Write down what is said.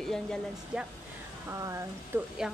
Jalan-jalan sekejap. Untuk yang